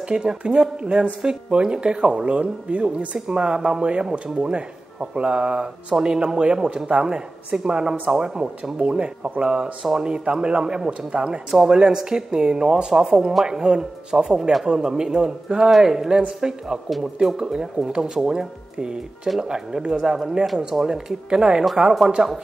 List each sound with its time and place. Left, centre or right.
0.1 s speech: right
3.3 s speech: right
8.7 s speech: right